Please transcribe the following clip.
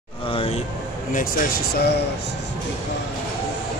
All right, next exercise.